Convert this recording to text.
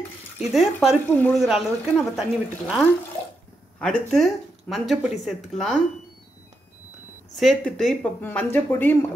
இது பருப்பு முழுகிற அளவுக்கு நம்ம தண்ணி விட்டுக்கலாம். அடுத்து மஞ்சப்பொடி சேர்த்துக்கலாம். சேர்த்துட்டு இப்போ மஞ்சப்பொடி